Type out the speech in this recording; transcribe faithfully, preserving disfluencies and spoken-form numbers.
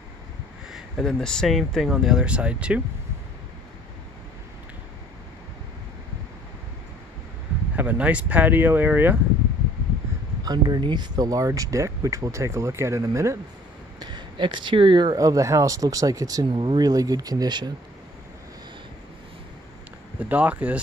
And then the same thing on the other side too. Have a nice patio area underneath the large deck, which we'll take a look at in a minute. Exterior of the house looks like it's in really good condition. The dock is